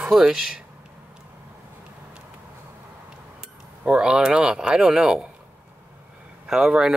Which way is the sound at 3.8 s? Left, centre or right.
Centre.